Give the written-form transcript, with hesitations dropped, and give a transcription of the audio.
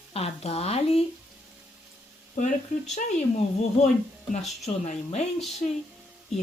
А далі переключаємо вогонь на щонайменший.